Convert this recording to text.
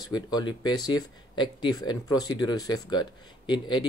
With only passive, active and procedural safeguard. In